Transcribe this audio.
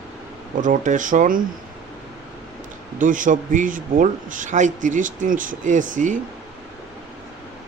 Rotation 220 volt 37 300 AC.